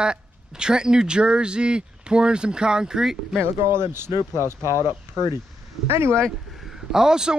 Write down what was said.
At Trenton, New Jersey, pouring some concrete. Man, look at all them snowplows piled up pretty. Anyway, I also